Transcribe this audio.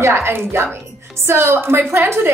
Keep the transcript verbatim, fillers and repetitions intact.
Yeah, and yummy. So my plan today